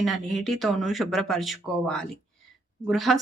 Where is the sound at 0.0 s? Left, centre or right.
Centre.